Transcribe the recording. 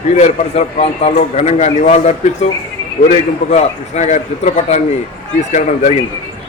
పీలేరు పరిసర ప్రాంతాల్లో ఘనంగా నివాళులర్పిస్తూ ఊరేగింపుగా కృష్ణ గారి చిత్రపటాన్ని తీసుకెళ్లడం జరిగింది.